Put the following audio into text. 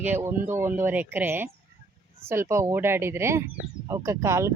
1-1.5 ಎಕರೆ ಸ್ವಲ್ಪ ಓಡಾಡಿದರೆ ಅವಕ್ಕೆ ಕಾಲು.